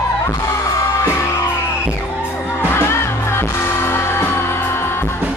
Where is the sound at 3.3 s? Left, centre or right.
Left.